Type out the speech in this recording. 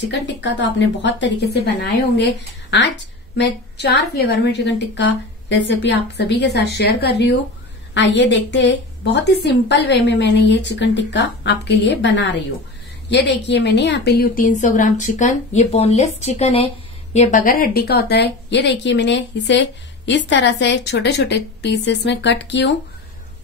Chicken tikka तो आपने बहुत तरीके से बनाए होंगे। आज मैं 4 फ्लेवर में चिकन टिक्का रेसिपी आप सभी के साथ शेयर कर रही हूँ। आइए देखते हैं, बहुत ही सिंपल वे में मैंने ये चिकन टिक्का आपके लिए बना रही हूँ। ये देखिए, मैंने यहाँ पे ली 300 ग्राम चिकन। ये बोनलेस चिकन है, ये बगैर हड्डी का होता है। ये देखिए, मैंने इसे इस तरह से छोटे छोटे पीसेस में कट की हूँ।